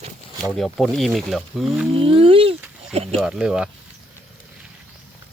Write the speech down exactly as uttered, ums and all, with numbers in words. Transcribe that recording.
ดอกเดียวป่นอิ่มอีกแล้ว สุดยอดเลยวะ